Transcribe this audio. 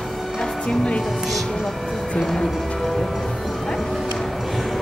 That's Gym Leader.